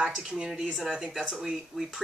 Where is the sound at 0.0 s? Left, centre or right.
Centre.